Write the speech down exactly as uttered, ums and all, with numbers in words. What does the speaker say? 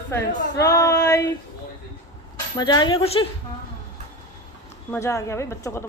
Fry. मजा आ गया खुशी, मजा आ गया भाई बच्चों को तो।